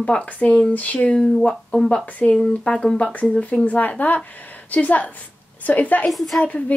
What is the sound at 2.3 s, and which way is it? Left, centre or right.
A woman's voice, centre.